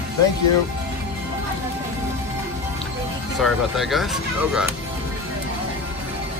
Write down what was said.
Thank you. Sorry about that, guys. Oh, God.